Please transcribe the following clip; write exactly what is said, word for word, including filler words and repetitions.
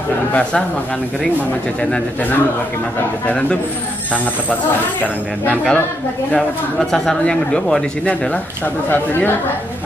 Makanan basah, makanan kering, makanan jajanan-jajanan, berbagai macam jajanan itu sangat tepat sekali sekarang. Dan, dan kalau buat sasaran yang kedua, bahwa di sini adalah satu-satunya.